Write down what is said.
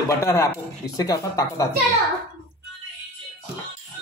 Butter है, आपको इससे क्या होता है, ताकत आती है।